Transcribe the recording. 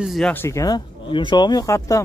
Yaxshi ekan, a? Yumshoqmi yo qattiqmi?